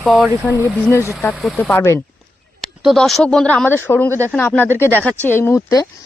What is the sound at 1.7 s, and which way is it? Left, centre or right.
Speech, left.